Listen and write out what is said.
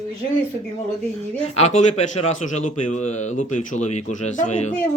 Жили собі молодий невеста. А коли перший раз уже лупив чоловік уже свою? Да, лупив.